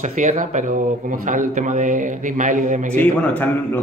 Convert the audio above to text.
Se cierra, pero ¿cómo está el tema de Ismael y de Miguel? Sí, bueno, están los